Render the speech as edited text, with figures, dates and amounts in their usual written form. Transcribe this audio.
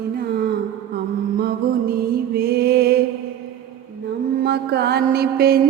అమ్మవు నీవే, నమ్మకాన్ని.